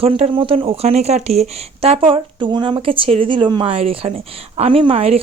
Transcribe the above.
ঘন্টার মতন ওখানে কাটিয়ে তারপর টুমন আমাকে ছেড়ে দিল মায়ের এখানে। আমি মায়ের।